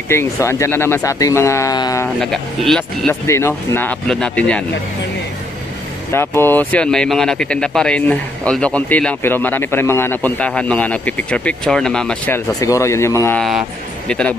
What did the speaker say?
So andyan lang naman sa ating mga last day, no, na upload natin yan. Tapos yun, may mga nagtitinda pa rin, although konti lang, pero marami pa rin mga nagpuntahan, mga nagpi-picture-picture, namamasyal. So siguro yun yung mga dito.